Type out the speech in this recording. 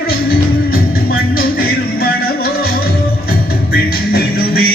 മണ്ണുതിരും മണമോ പെണ്ണിനു.